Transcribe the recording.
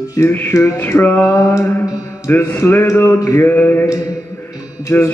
You should try this little game. Just.